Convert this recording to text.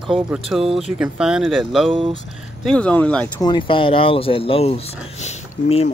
Cobra Toolz. You can find it at Lowe's. I think it was only like $25 at Lowe's. Me and my